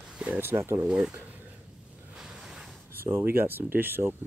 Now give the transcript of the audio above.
Yeah, it's not gonna work. So we got some dish soap.